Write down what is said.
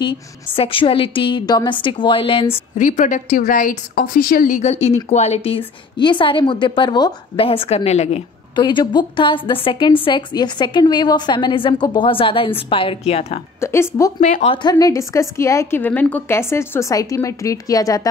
Sexuality, domestic violence, reproductive rights, official legal inequalities, ये सारे मुद्दे पर वो बहस करने लगे। तो ये जो बुक था the second sex, ये second wave of feminism को बहुत ज़्यादा इंस्पायर किया था। तो इस बुक में ऑथर ने डिस्कस किया है कि विमेन को कैसे सोसाइटी में ट्रीट किया जाता है।